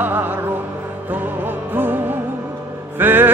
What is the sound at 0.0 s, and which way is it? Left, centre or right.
Music, right.